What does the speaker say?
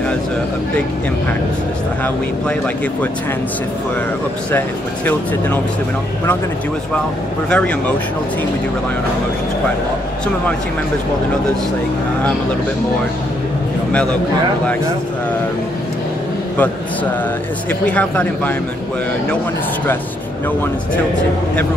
Has a big impact as to how we play. Like if we're tense, if we're upset, if we're tilted, then obviously we're not going to do as well. We're a very emotional team. We do rely on our emotions quite a lot. Some of my team members more than others. Like I'm a little bit more, mellow, calm, relaxed. But if we have that environment where no one is stressed, no one is tilted, everyone